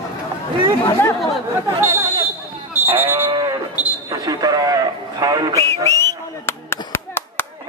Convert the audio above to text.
और इसी तरह फाउल का।